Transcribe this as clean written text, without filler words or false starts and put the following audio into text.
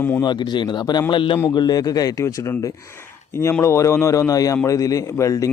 3 ആക്കിയിട്ട് ചെയ്യുന്നത്. അപ്പോൾ നമ്മളെല്ലാം മുകളിലേക്ക് കയറ്റി വെച്ചിട്ടുണ്ട്. ഇനി നമ്മൾ ഓരോന്നോരോന്നായി നമ്മളിതിൽ വെൽഡിങ്.